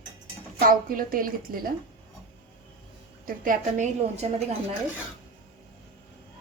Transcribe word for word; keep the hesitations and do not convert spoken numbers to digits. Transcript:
पाव किलो तेल घेतलेलं, तर ते आता मी लोणच्यामध्ये घालणार आहे.